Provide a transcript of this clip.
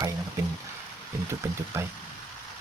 ไปนะครับเป็นจุดเป็นจุดไป